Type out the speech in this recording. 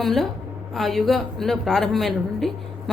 ఆ యుగంలో ప్రారంభమైనటువంటి.